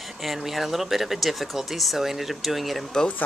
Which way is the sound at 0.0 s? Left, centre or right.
Centre.